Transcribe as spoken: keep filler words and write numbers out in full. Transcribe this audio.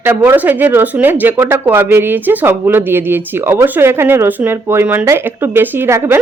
একটা বড় সাইজের রসুনের যে কটা কোয়া বেরিয়েছে সবগুলো দিয়ে দিয়েছি। অবশ্যই এখানে রসুনের পরিমাণটা একটু বেশিই রাখবেন।